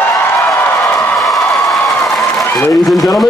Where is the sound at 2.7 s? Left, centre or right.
Centre.